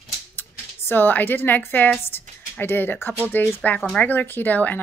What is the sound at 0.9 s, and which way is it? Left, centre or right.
A woman's voice, left.